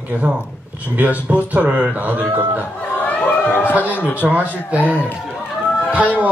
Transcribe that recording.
께서 준비하신 포스터를 나눠드릴 겁니다. 사진 요청하실 때 타이머.